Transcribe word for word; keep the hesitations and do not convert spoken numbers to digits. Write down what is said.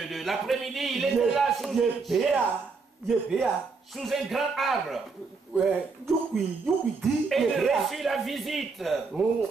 De l'après-midi, il était là sous, Ye bea ye bea. Sous un grand arbre. Yukui yukui di. Et il reçut la visite.